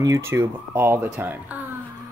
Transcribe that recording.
YouTube all the time.